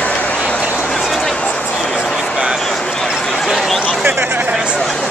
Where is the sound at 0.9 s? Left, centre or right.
Centre.